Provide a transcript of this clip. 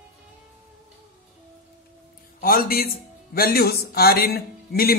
All these values are in millimeter.